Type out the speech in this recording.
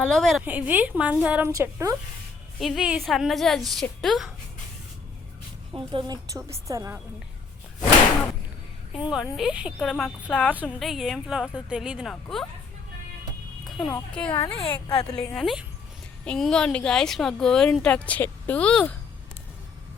Aloe vera, ఇది మందారం చెట్టు, ఇది సన్నజాజి చెట్టు. ఇంకా మీకు చూపిస్తాను ఆగండి. ఇంకోండి ఇక్కడ మాకు ఫ్లవర్స్ ఉంటాయి. ఏం ఫ్లవర్స్ తెలియదు నాకు, కానీ ఓకే కానీ ఏం కాదులే కానీ. ఇంకోండి గాయస్ మా గోరింటాకు చెట్టు.